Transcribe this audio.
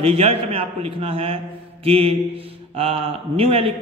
Result में आपको लिखना है कि न्यू।